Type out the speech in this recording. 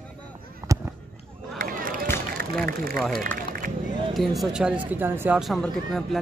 Plenty बाहर। 346 की जानिब से 8 नंबर किट में।